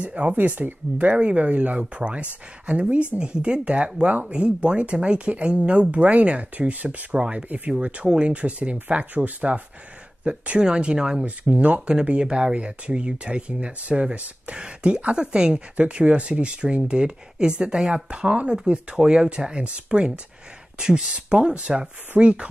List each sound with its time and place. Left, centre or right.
0.0 s speech: right
11.5 s speech: right